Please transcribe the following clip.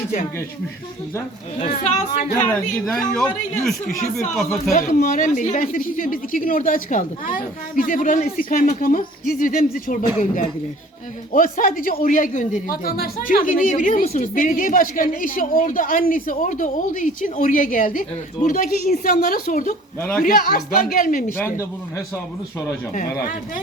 Geçmiş üstünden. Sağ olsun kendi Gelen giden yok. imkanlarıyla 100 kişi bir kafeterya. Bakın Muharrem Bey, ben size bir şey söyleyeyim. Biz 2 gün orada aç kaldık. Bize buranın eski kaymakamı Cizre'den bize çorba gönderdiler. O sadece oraya gönderildi. Çünkü Vatandaşlar yardım ediyor, niye biliyor musunuz? bize hiç kimse değil. Belediye başkanının eşi orada, annesi orada olduğu için oraya geldi. Buradaki insanlara sorduk. Buraya Merak etmeyin, asla gelmemişti. Ben de bunun hesabını soracağım. Merak etmeyin.